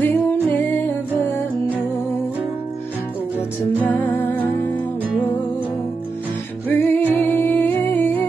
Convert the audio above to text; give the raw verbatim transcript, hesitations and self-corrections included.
We will never know what tomorrow brings.